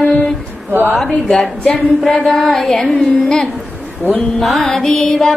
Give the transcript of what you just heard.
क्वापि गर्जन् प्रगायन् उन्मादीव।